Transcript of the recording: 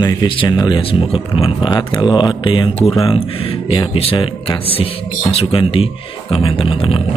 Fish Channel ya, semoga bermanfaat. Kalau ada yang kurang ya bisa kasih masukan di komen teman-teman.